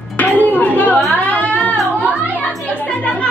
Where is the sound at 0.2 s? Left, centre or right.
Left.